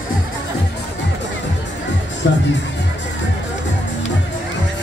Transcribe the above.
Safi.